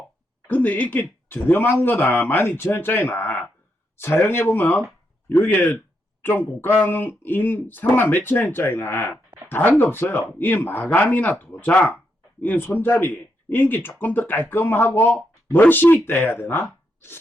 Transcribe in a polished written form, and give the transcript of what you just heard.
근데 이렇게 저렴한 거나 12,000원짜리나 사용해보면 이게 좀 고가인 3만 몇천 원짜리나 다른 거 없어요. 이 마감이나 도장, 이 손잡이 이게 조금 더 깔끔하고 멋이 있다 해야 되나?